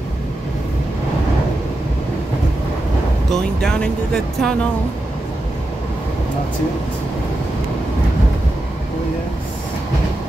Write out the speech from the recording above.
Going down into the tunnel. Not yet. Oh yes.